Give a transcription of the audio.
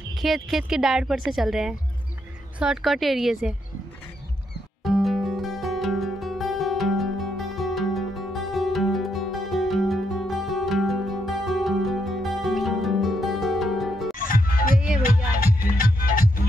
खेत खेत के डाढ़ पर से चल रहे हैं, शॉर्टकट एरिया से। यही है भैया।